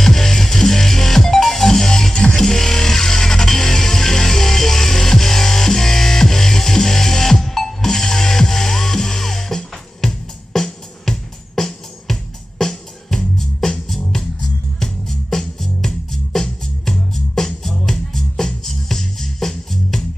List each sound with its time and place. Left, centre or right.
0.0 s music: centre